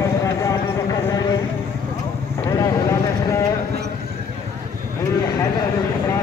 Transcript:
राजा Abu बकर।